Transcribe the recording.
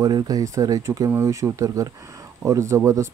Warrior का हिस्सा रह चुके हैं मयूर शिवतरकर और ज़बरदस्त।